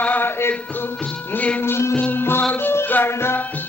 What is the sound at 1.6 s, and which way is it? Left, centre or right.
Music, left.